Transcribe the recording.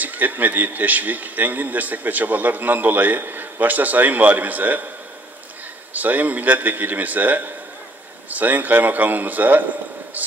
Etmediği teşvik, engin destek ve çabalarından dolayı başta Sayın Valimize, Sayın Milletvekilimize, Sayın Kaymakamımıza,